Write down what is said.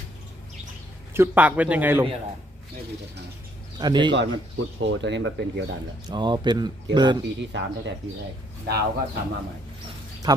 ชุดปากเป็นยังไงลง ไม่มีอะไรไม่มีปัญหา อันนี้ แต่ก่อนมันปุดโพตัวนี้มันเป็นเกลียวดันแล้ว อ๋อ เป็น เกลียว เดิน ดันปีที่3ตั้งแต่ปีแรก ดาวก็ทำมาใหม่ ทำ